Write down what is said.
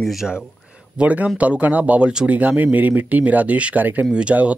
યોજાયો. વડગામ તાલુકાના બાવલચુડી ગામે મેરી મિટ્ટી મેરા દેશ કાર્યક્રમ યોજાયો હતો.